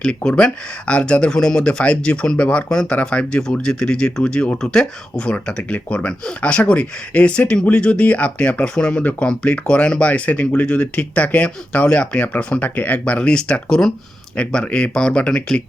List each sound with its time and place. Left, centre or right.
0.0 s speech: centre
4.5 s speech: centre; by 13.1 s left
13.1 s speech: centre